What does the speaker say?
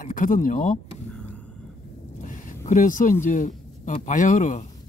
많거든요. 그래서 이제 바야흐로.